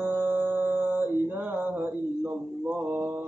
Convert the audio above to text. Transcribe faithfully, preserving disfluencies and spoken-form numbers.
إله إلا الله.